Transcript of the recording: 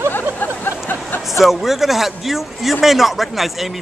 So we're gonna have, you may not recognize Amy.